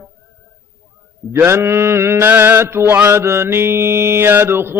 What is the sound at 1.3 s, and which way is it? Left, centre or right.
Mantra, right.